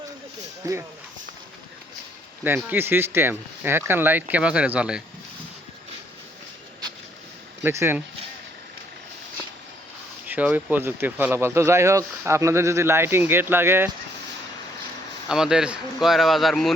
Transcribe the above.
দেন কি সিস্টেম, একখান লাইট কেবা করে জ্বলে, দেখছেন? সবই প্রযুক্তির ফলাফল। তো যাই হোক, আপনাদের যদি লাইটিং গেট লাগে আমাদের কয়রা বাজার।